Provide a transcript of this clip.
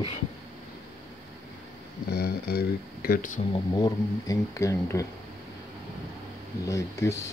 I will get some more ink and like this.